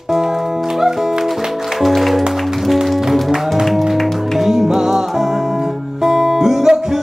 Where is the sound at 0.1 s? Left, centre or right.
Centre.